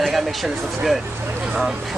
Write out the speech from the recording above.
I gotta make sure this looks good.